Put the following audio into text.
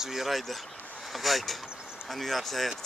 We ride a bike and we are tired.